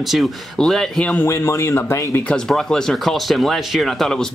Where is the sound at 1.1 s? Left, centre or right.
Left.